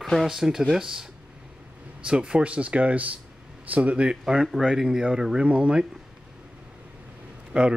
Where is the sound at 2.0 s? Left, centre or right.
Right.